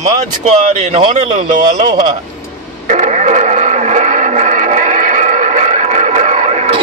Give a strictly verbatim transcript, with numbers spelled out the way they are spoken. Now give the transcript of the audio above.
Mod Squad in Honolulu, aloha.